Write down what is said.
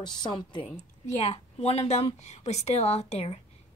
Or something. Yeah, one of them was still out there.